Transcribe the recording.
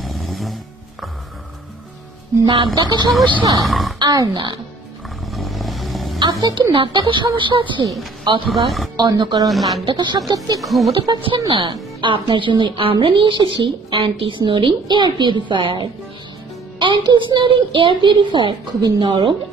নাক ডাকা সমস্যা আর না। আপনার কি নাক ডাকার সমস্যা আছে অথবা অন্য কারো নাক ডাকার শব্দ আপনি ঘুমোতে পারছেন না? আপনার জন্য আমরা নিয়ে এসেছি anti snoring air purifier. Anti snoring air purifier খুবই নরম।